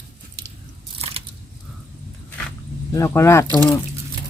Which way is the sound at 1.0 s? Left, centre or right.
Right.